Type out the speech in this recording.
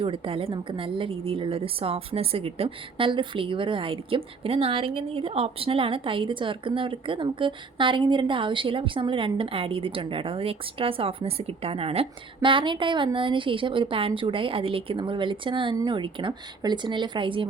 കൊടുത്താൽ നമുക്ക് നല്ല രീതിയിലുള്ളൊരു സോഫ്റ്റ്നെസ് കിട്ടും, നല്ലൊരു ഫ്ലേവറും ആയിരിക്കും. പിന്നെ നാരങ്ങ നീര് ഓപ്ഷണലാണ്. തൈര് ചേർക്കുന്നവർക്ക് നമുക്ക് നാരങ്ങ നീരിന്റെ ആവശ്യമില്ല. പക്ഷെ നമ്മൾ രണ്ടും ആഡ് ചെയ്തിട്ടുണ്ട് കേട്ടോ, ഒരു എക്സ്ട്രാ സോഫ്റ്റ്നെസ് കിട്ടാനാണ്. മാരിനേറ്റായി വന്നതിന് ശേഷം ഒരു പാൻ ചൂടായി അതിലേക്ക് നമ്മൾ വെളിച്ചെണ്ണ തന്നെ ഒഴിക്കണം. വെളിച്ചെണ്ണയിൽ ഫ്രൈ ചെയ്യുമ്പോൾ.